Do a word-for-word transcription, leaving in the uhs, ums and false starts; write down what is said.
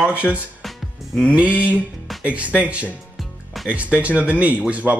Functions, knee extension, extension of the knee, which is why